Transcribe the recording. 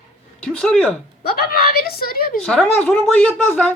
Kim sarıyor? Baba mavili sarıyor bizi. Saramaz, onun boyu yetmez lan.